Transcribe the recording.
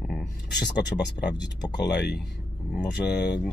Wszystko trzeba sprawdzić po kolei. Może.